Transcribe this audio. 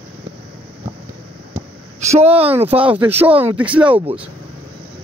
Šonu, Faustai, šonu, tiksliau bus.